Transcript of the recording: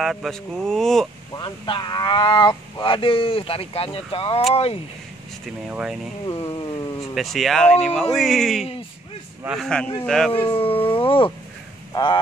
Bosku. Mantap. Waduh, tarikannya coy. Istimewa ini. Spesial ini mah. Wih. Mantap.